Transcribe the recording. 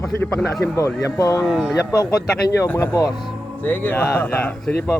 Kasi yung pag na-assemble, yan po ang kontakin nyo, mga boss. Sige po. Yan. Sige po.